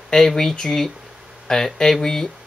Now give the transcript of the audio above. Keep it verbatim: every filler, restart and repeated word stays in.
A V G，呃 A V。